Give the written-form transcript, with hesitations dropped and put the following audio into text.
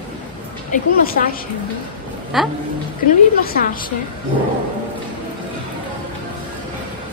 Ik wil massage hebben. Huh? Kunnen we hier massage?